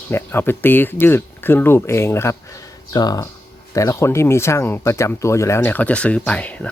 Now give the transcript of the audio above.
เนี่ยเอาไปตียืดขึ้นรูปเองนะครับ ก็แต่ละคนที่มีช่างประจำตัวอยู่แล้วเนี่ยเขาจะซื้อไปนะ